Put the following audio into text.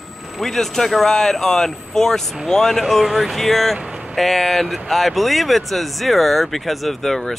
We just took a ride on Force One over here, and I believe it's a Zierer because of the